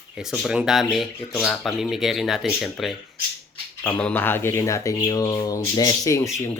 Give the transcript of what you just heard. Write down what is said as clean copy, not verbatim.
Eh, sobrang dami. Ito nga, pamimigay rin natin syempre. Pamamahagi rin natin yung blessings, yung